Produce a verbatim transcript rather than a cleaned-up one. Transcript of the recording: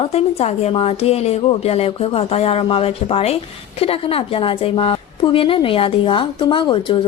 သိပ်မကြာခင်မှာဒီအိမ်လေးကိုပြန်လည်ခွဲခွာသွားရတော့မှာပဲဖြစ်ပါတယ်။ခေတ္တခဏပြန်လာချိန်မှာပူပြင်းတဲ့နွေရာသီကသူမကိုကြို